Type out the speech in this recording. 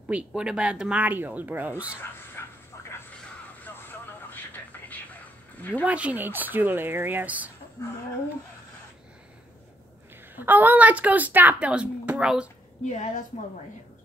Wait, what about the Mario Bros? You watching H2 Hilarious? No. Oh, well, let's go stop those Bros. Yeah, that's more my house.